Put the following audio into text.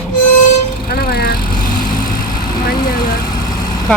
കണവയ മഞ്ഞ.